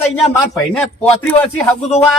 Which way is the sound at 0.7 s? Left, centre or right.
Centre.